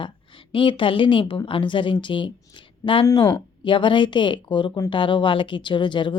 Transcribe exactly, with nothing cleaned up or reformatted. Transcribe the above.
నీ తల్లిని అనుసరించి నన్ను ఎవరైతే కోరుకుంటారో వాళ్ళకి చెడు జరుగు.